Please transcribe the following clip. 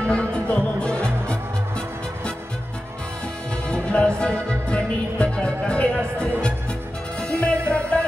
Mundo. Te burlaste de mí, te carcajeaste, me trataste.